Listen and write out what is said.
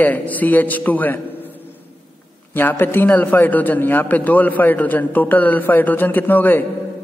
है, CH2 है, यहाँ पे 3 अल्फा हाइड्रोजन, यहाँ पे 2 alpha hydrogen, total alpha hydrogen कितने हो गए?